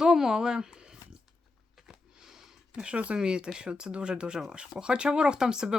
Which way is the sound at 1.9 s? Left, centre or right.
Centre.